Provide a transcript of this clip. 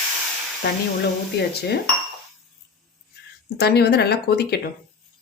தண்ணி உள்ளே ஊற்றியாச்சு. தண்ணி வந்து நல்லா கொதிக்கட்டும்.